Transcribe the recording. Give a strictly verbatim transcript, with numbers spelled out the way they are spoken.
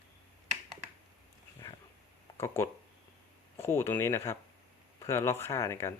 นะครับ ก็กด คู่ตรงนี้นะครับ เพื่อล็อกค่าในการ